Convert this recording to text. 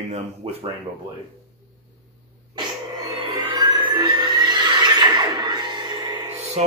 Them with Rainbow Blade. So